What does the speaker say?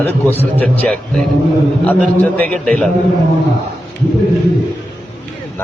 ಅದಕ್ಕೋಸ್ಕರ ಚರ್ಚೆ ಆಗ್ತಾ ಇದೆ. ಅದರ ಜೊತೆಗೆ ಡೈಲಾಗ್.